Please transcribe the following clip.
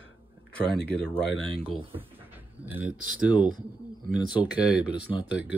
Trying to get a right angle, and it's still, I mean, it's okay, but it's not that good.